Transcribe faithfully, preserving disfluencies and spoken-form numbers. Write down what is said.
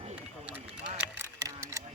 นาย